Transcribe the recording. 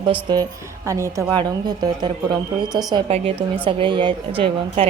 बसतोय आणि इथं वाढून घेतोय. तर पुरणपोळीचा स्वयंपाक आहे, तुम्ही सगळे या जेवण करा.